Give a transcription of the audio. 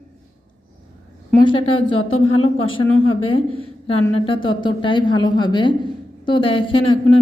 মশলাটা যত ভালো কষানো হবে রান্নাটা ততটাই ভালো হবে। তো দেখেন এখন।